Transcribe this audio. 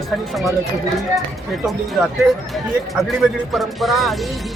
समाजाची होळी पेटवली जाते. ही एक आगळी वेगळी परंपरा आणि ही.